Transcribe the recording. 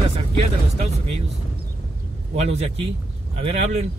Las arpías de los Estados Unidos o a los de aquí. A ver, hablen.